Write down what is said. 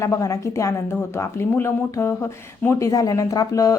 बघा ना किती आनंद होतो. आपली मुलं मोठी झाल्यानंतर आपलं.